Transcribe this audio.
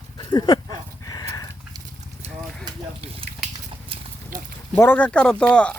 বড় কাকারও তো।